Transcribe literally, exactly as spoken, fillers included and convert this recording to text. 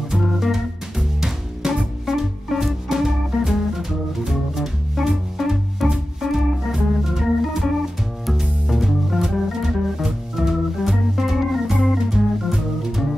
(no speech)